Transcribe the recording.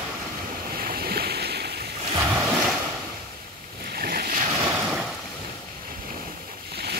(no speech)